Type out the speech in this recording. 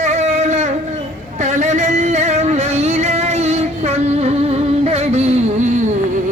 തണലെല്ലാം വെയിലായി കൊണ്ടടി.